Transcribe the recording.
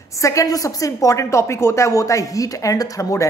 Second जो सबसे important topic होता है वो होता है heat and thermodynamics.